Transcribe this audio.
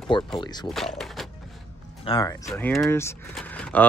Airport police, we'll call it. All right, so here's